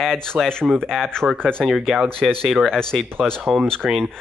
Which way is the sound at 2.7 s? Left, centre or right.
Centre.